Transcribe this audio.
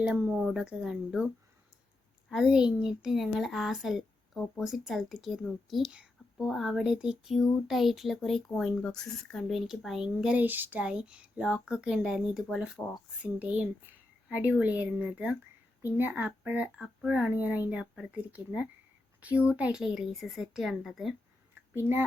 മോഡൊക്കെ കണ്ടു. അത് കഴിഞ്ഞിട്ട് ഞങ്ങൾ ആ ഓപ്പോസിറ്റ് സ്ഥലത്തേക്ക് നോക്കി. അപ്പോൾ അവിടുത്തെ ക്യൂട്ടായിട്ടുള്ള കുറേ കോയിൻ ബോക്സസ് കണ്ടു. എനിക്ക് ഭയങ്കര ഇഷ്ടമായി. ലോക്കൊക്കെ ഉണ്ടായിരുന്നു, ഇതുപോലെ ഫോക്സിന്റെയും അടിപൊളിയായിരുന്നു അത്. പിന്നെ അപ്പോഴാണ് ഞാൻ അതിന്റെ അപ്പുറത്തിരിക്കുന്ന ക്യൂട്ടായിട്ടുള്ള ഇറേസർ സെറ്റ് കണ്ടത്. പിന്നെ.